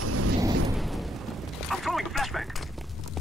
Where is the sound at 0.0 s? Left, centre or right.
Right.